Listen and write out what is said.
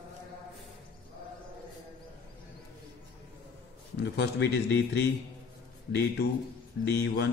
The first bit is D3, D2, D1.